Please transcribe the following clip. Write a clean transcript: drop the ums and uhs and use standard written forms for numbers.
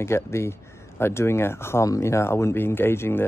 Get the, like doing a hum, you know, I wouldn't be engaging the